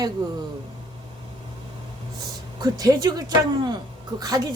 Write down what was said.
그 돼지극장 그 가기.